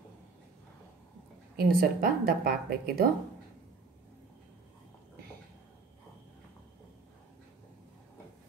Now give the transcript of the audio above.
ಇನ್ನು ಸ್ವಲ್ಪ ದಪ್ಪ ಹಾಕಬೇಕಿದು.